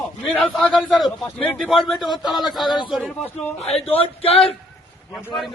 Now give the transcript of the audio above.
మీరు సహకరిస్తారు. మీ డిపార్ట్మెంట్ మొత్తం వాళ్ళకి సహకరిస్తారు. I don't care.